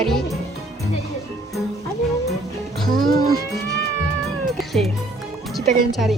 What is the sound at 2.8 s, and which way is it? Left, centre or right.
Music, right.